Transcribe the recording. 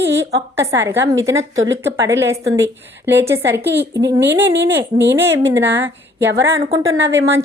ఒక్కసారిగా మిథున తొలిక్కి పడి లేస్తుంది. లేచేసరికి నేనే నేనే నేనే మిథున, ఎవరో అనుకుంటున్నావేమో అని.